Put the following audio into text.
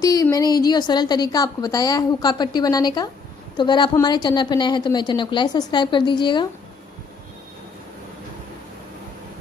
मैंने इजी और सरल तरीका आपको बताया है हुक्का पट्टी बनाने का। तो अगर आप हमारे चैनल पर नए हैं तो मेरे चैनल को लाइक सब्सक्राइब कर दीजिएगा।